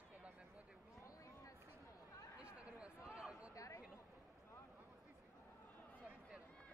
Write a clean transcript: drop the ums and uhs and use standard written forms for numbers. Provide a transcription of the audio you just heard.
Da me vodi u kino. Ništa drugo, samo da me vodi u kino. Svaki tjedan.